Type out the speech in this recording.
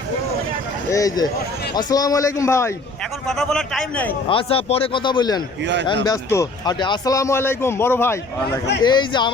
এই যে আসসালামু আলাইকুম ভাই। এখন কথা বলার টাইম নেই। আচ্ছা, পরে কথা বললেন, এখন ব্যস্ত হাটে। আসসালামু আলাইকুম বড় ভাই। এই যে।